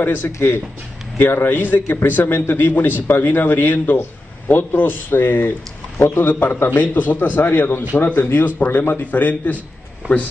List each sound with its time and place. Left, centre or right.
0.0 s a man's voice: left
7.3 s a man's voice: left
8.6 s a man's voice: left
9.0 s a man's voice: left
10.0 s speech: right